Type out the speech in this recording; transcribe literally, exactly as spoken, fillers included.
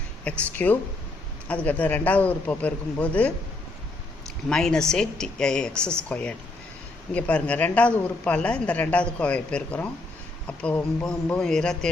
X cube. அதுக்கடுத்து ரெண்டாவது உறுப்பை பெருக்கும்போது minus eight X squared. இங்கே பாருங்கள், ரெண்டாவது உறுப்பால் இந்த ரெண்டாவது கோவையை பெருக்கிறோம். அப்போ ஒம்பது ஒம்பது இருபத்தேழு.